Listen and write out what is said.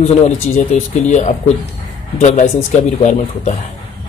Use होने वाली चीज़ है, तो इसके लिए आपको ड्रग लाइसेंस का भी रिक्वायरमेंट होता है।